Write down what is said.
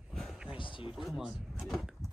Nice, dude. Come on.